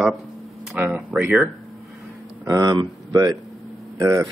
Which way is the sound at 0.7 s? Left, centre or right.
Centre.